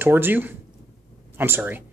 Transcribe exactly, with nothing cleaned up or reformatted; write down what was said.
towards you. I'm sorry.